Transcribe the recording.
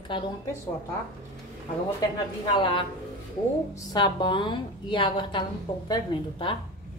Cada uma pessoa, tá? Agora eu vou terminar de ralar o sabão e a água tá lá um pouco fervendo, tá?